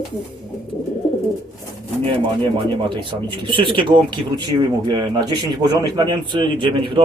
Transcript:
Nie ma, nie ma, nie ma tej samiczki. Wszystkie gołąbki wróciły, mówię, na 10 włożonych na Niemcy, 9 w